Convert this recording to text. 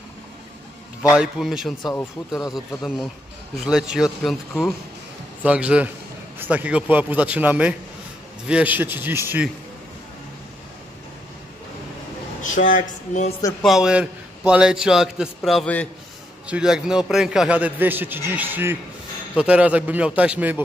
2,5 miesiąca offu, teraz od wiadomo już leci od piątku. Także z takiego pułapu zaczynamy. 230. Sharks, Monster Power, paleciak, te sprawy. Czyli jak w neoprenkach jadę 230, to teraz jakbym miał taśmy, bo